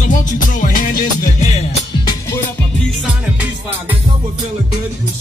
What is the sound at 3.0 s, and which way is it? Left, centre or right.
Music, centre.